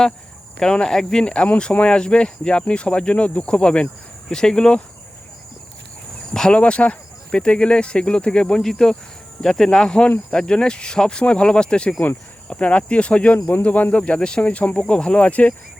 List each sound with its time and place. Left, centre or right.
0.6 s speech: centre
6.5 s speech: left